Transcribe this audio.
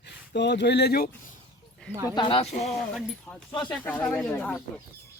તો જોઈ લેજો. તો તારા 100 સેકન્ડ તારા યાદ રાખજો.